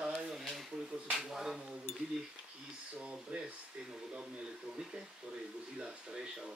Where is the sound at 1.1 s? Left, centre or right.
Centre.